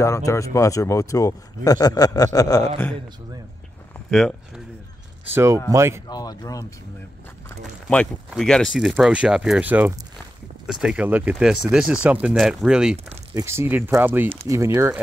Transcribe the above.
Shout out to our sponsor, Motul. We used to do a lot of business with them. Yeah. Sure did. So, Mike, all our drums from them. Mike, we got to see the pro shop here. So let's take a look at this. So this is something that really exceeded probably even your